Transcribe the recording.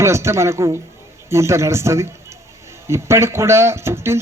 వస్తే మనకు ఇంత నడుస్తుంది. ఇప్పటికి కూడా 15.